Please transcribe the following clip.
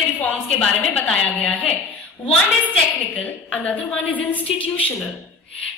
Reforms के बारे में बताया गया है। One is technical, another one is institutional.